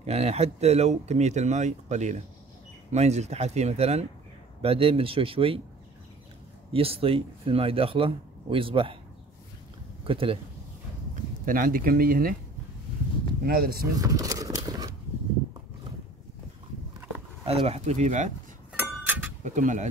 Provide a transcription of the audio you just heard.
يعني حتى لو كمية الماء قليلة ما ينزل تحت فيه مثلا، بعدين من شوي شوي يسطي الماء داخله ويصبح كتلة. فأنا عندي كمية هنا من هذا الاسمنت، هذا بحطه فيه بعد بكمل.